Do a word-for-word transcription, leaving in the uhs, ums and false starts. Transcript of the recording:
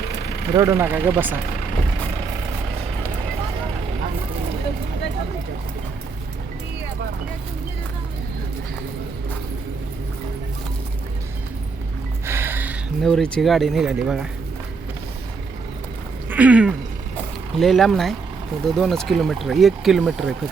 रडू नका ग, बसा. नवरीची गाडी निघाली बघा. लय लांब नाही, फक्त दोनच किलोमीटर, एक किलोमीटर आहे फक्त.